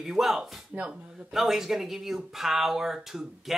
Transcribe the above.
You wealth. No. No, he's gonna give you power to get.